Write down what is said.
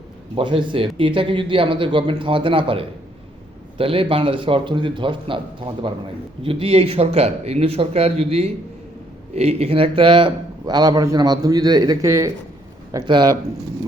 বসাইছে, এটাকে যদি আমাদের গভর্নমেন্ট থামাতে না পারে, তাহলে বাংলাদেশের অর্থনীতির ধস না থামাতে পারবে না। যদি এই সরকার, এই সরকার যদি এই এখানে একটা আলাপ আলোচনার মাধ্যমে যদি এটাকে একটা